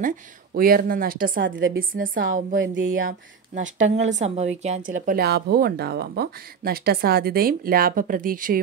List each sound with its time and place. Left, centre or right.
0.6 s a woman's voice: right
1.4 s a woman's voice: right
2.0 s a woman's voice: right
2.6 s a woman's voice: right
3.0 s a woman's voice: right